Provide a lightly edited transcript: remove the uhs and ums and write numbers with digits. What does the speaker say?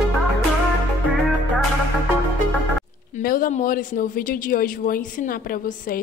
Meus amores, no vídeo de hoje vou ensinar para vocês